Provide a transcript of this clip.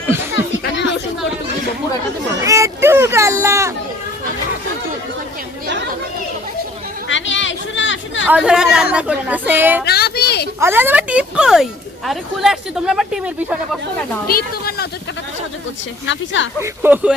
একটু কাল্লা। আমি শোনো শোনো। অধরা রান্না করতেছে। রাবি। অধরা, তোমার টিপ কই? আরে খুলে আসছি, তোমরা আমার টিমের পিছনে বসছো কেন? টিপ তোমার নজর কাটাতে সাহায্য করছে নাফিসা।